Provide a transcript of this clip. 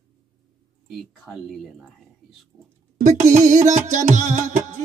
एक खाली लेना है इसको। की रचना।